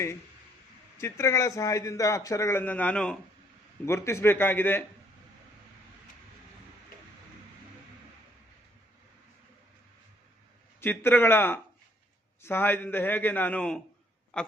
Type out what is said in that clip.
ಚಿತ್ರಗಳ ಸಹಾಯದಿಂದ ಅಕ್ಷರಗಳನ್ನು ನಾನು ಗುರುತಿಸಬೇಕಾಗಿದೆ. ಚಿತ್ರಗಳ ಸಹಾಯದಿಂದ ಹೇಗೆ ನಾನು.